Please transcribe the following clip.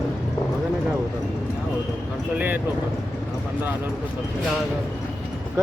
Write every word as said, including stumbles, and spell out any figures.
बघा ना काय होतं. काय होतो खर्च लय येतो, पण दहा पंधरा हजार रुपये खर्च. दहा हजार.